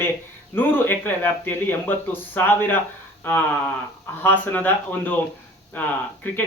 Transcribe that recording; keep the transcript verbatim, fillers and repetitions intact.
ನೂರು ಎಕರೆ ವ್ಯಾಪ್ತಿಯಲ್ಲಿ ಎಂಬತ್ತು ಸಾವಿರ ಆ, ಹಾಸನದ ಒಂದು ಕ್ರಿಕೆಟ್.